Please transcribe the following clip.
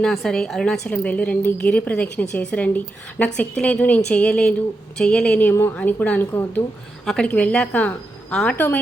సరే అరుణాచలం వెళ్ళి రండి, గిరి ప్రదక్షిణ చేసి రండి. నాకు శక్తి లేదు, నేను చేయలేనేమో అని కూడా అనుకోవద్దు. అక్కడికి వెళ్ళాక.